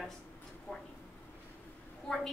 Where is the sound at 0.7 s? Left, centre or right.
Left.